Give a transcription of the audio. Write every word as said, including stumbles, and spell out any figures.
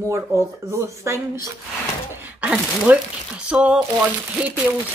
More of those things. And look, I saw on Hay Bales.